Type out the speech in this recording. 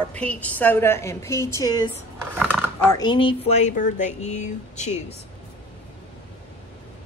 Peach soda and peaches, or any flavor that you choose.